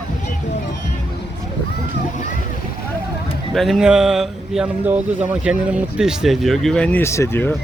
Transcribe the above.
Benimle yanımda olduğu zaman kendini mutlu hissediyor, güvenli hissediyor.